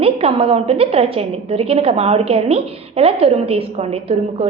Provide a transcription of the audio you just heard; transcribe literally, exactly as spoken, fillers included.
కమ్మగా ఉంటుంది, ట్రై చేయండి. దొరికిన మామిడికాయలని ఇలా తురుము తీసుకోండి. తురుముకో.